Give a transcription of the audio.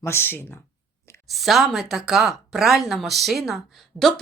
Машина. Саме така пральна машина.